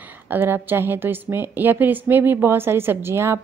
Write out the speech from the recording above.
अगर आप चाहें तो इसमें, या फिर इसमें भी बहुत सारी सब्जियां आप।